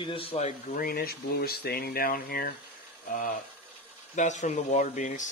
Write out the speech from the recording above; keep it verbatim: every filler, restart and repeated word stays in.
This like greenish bluish staining down here. Uh, that's from the water being